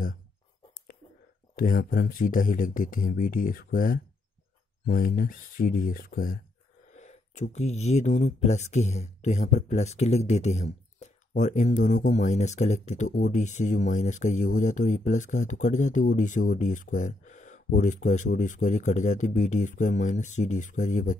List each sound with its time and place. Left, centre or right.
1.5 s speech: left